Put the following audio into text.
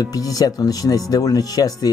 50-го начинаются довольно частые.